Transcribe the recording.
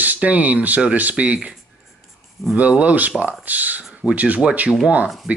Stain, so to speak, the low spots, which is what you want.